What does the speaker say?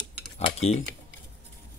Aqui.